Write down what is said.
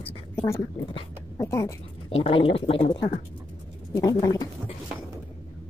Ay, pumasok na. Baliktad. Eh, napakalayo ng ilaw. Makita mabuti. Oo. Hindi pa rin, hindi pa rin makita.